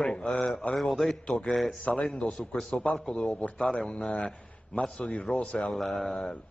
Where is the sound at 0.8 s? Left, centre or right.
Centre.